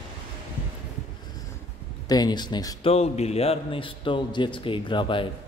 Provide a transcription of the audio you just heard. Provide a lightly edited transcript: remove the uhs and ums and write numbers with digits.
Теннисный стол, бильярдный стол, детская игровая